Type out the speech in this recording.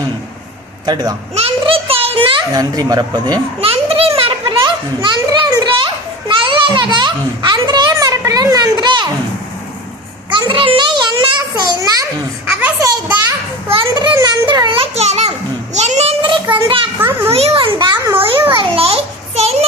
Correct தான். நன்றி தெரியுமா? நன்றி மறப்பது. நன்றி மறப்பது நன்றன்று நல்லது. அன்றே மறப்பது நன்று. கன்றனை என்ன செய்யணும்? அவ செய்த ஒன்று நன்றுள்ள கேளும். என்னென்று கொன்றாக்கும் மொய் ஒன்றாம் மொய் ஒல்லை.